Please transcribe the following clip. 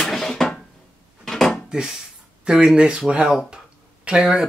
Doing this will help clear it a